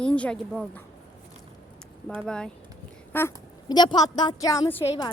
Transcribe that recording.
Ninja gibi oldu. Bay bay. Hah, bir de patlatacağımız şey var.